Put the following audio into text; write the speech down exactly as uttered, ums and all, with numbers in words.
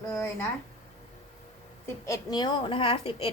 เลยนะ สิบเอ็ด นิ้วนะคะ สิบเอ็ด